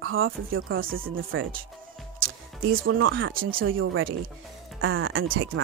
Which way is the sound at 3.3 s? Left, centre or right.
Right.